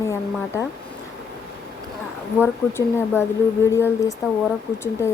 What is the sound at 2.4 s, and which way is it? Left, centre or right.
Speech, centre.